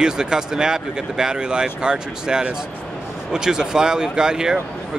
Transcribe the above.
Use the custom app, you'll get the battery life, cartridge status. We'll choose a file we've got here. We're